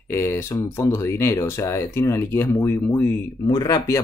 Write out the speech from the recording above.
Son fondos de dinero, o sea, tiene una liquidez muy, muy, muy rápida.